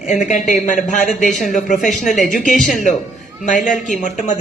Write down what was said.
ఎందుకంటే మన భారతదేశంలో ప్రొఫెషనల్ ఎడ్యుకేషన్లో మహిళలకి మొట్టమొదటి.